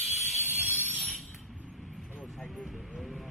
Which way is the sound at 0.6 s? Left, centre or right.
Right.